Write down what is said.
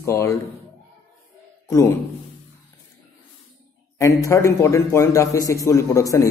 Called clone. And third important point of asexual reproduction.